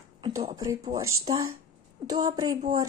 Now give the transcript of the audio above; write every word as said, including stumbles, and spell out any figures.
Добрий борщ, да? Добрий борщ.